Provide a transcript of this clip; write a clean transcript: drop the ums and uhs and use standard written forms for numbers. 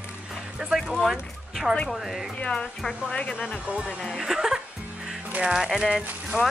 There's like one charcoal egg. Yeah, charcoal egg and then a golden egg. Yeah, and then I want